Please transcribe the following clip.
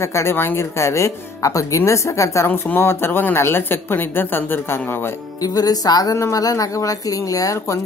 ரெக்கார்டே வாங்கியிருக்காரு. அப்ப Guinness record தரவங்க சும்மாவா தருவாங்க? நல்லா செக் பண்ணிட்டு தான் தந்திருக்காங்க. இவரு சாதாரணமாலாம் நகை வளர்க்கலீங்களே, கொஞ்சம்.